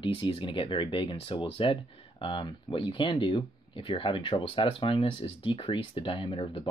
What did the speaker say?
DC is going to get very big, and so will Z. What you can do, if you're having trouble satisfying this, is decrease the diameter of the